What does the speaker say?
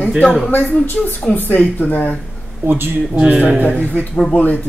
Então, mas não tinha esse conceito, né? O Star Trek efeito borboleta.